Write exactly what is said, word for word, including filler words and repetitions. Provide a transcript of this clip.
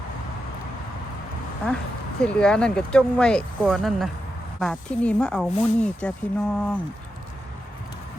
อะที่เหลือนั่นก็จงไว้ก่อนนั่นนะบาทที่นี่มาเอาโมนี่จ้ะพี่น้อง